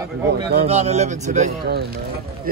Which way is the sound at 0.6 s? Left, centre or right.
Right.